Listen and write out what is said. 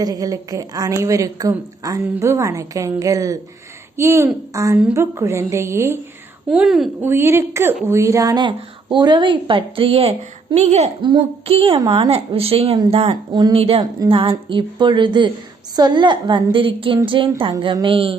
அனைவருக்கும் அன்பு வணக்கங்கள். என் அன்பு குழந்தையே, உன் உயிருக்கு உயிரான உறவை பற்றிய மிக முக்கியமான விஷயம்தான் உன்னிடம் நான் இப்பொழுது சொல்ல வந்திருக்கின்றேன் தங்கமே.